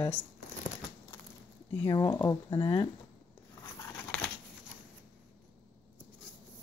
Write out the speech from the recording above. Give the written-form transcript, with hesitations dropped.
Here we'll open it.